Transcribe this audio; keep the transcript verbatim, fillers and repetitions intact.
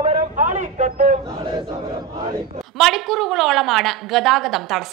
മണിക്കൂറുകളോളമാണ് ഗതാഗതം തടസ്സം.